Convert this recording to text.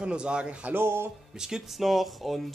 Nur sagen, hallo, mich gibt's noch und